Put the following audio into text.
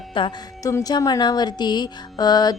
तुमच्या मनावरती.